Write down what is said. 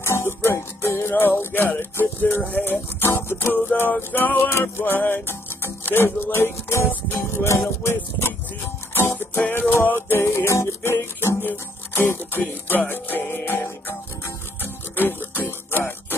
The brakemen all gotta tip their hat. The bulldogs all are blind. There's a lake and a stew and a whiskey too. You can paddle all day in your big canoe in the Big Rock Canyon. In the Big Rock.